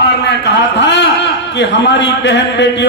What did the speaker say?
ने कहा था कि हमारी बहन बेटियों।